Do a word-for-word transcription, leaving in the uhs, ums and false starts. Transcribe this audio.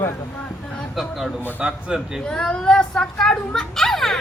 सकाळू मग टाक चल ते. याला सकाळू.